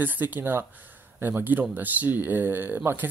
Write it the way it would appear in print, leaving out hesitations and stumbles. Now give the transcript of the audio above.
説的な、まあ、議論だし、まあ、建